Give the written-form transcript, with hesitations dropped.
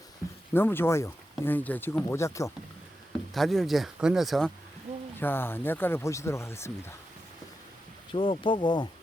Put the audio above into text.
너무 좋아요. 이제 지금 오작교 다리를 이제 건너서 자, 냇가를 보시도록 하겠습니다. 쭉 보고.